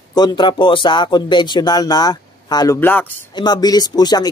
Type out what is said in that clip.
Kontra po sa conventional na hollow blocks. Ay mabilis po siyang